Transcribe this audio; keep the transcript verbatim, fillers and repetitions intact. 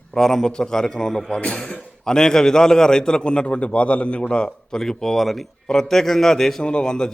ప్రారంభోత్సవ కార్యక్రమంలో పాల్గొని అనేక విధాలుగా రైతులకు ఉన్నటువంటి బాధలన్నీ కూడా తొలగిపోవాలని, ప్రత్యేకంగా దేశంలో వంద.